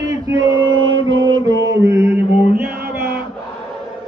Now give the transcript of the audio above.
Fio no no we mo nyaba.